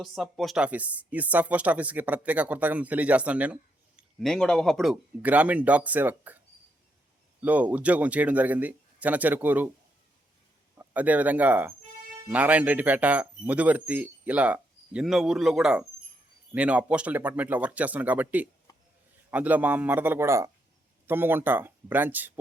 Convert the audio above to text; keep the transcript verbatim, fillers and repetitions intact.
Sub post office. ఈ sub post ఆఫీస్కి ప్రత్యేక కృతజ్ఞతలు తెలియజేస్తాను నేను. నేను కూడా ఒకప్పుడు గ్రామీణ డాక్ సేవక్ లో ఉద్యోగం చేయడం జరిగింది. చిన్నచెరుకూరు, అదేవిధంగా నారాయణ రెడ్డిపేట, ముదివర్తి, ఇలా ఎన్నో ఊర్లో కూడా నేను ఆ పోస్టల్ డిపార్ట్మెంట్లో వర్క్ చేస్తాను కాబట్టి, అందులో మా మరదలు కూడా తుమ్మగుంట బ్రాంచ్.